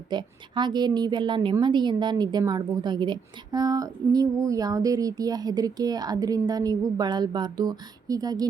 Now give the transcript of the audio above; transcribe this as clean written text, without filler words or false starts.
ಹಾಗೆ ನೀವೆಲ್ಲ ನೆಮ್ಮದಿಯಿಂದ ನಿದ್ದೆ ಮಾಡಬಹುದಾಗಿದೆ. ನೀವು ಯಾವುದೇ ರೀತಿಯ ಹೆದರಿಕೆ ಅದರಿಂದ ನೀವು ಬಳಲಬಾರ್ದು. ಹೀಗಾಗಿ.